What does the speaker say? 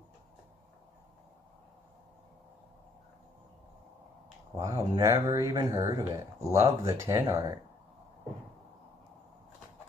Wow, never even heard of it. Love the tin art.